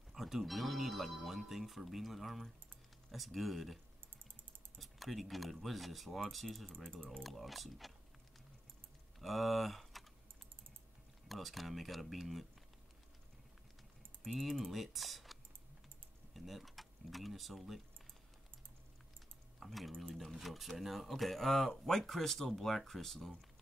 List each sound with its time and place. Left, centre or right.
0.1 s speech: centre
4.8 s speech: centre
6.7 s speech: centre
7.2 s speech: centre
9.2 s speech: centre
11.2 s speech: centre
14.2 s speech: centre
16.3 s speech: centre
19.6 s speech: centre